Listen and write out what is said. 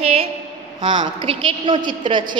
હા, ક્રિકેટનું ચિત્ર છે.